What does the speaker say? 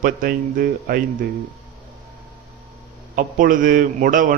35:5. அப்பொழுது முடவன்.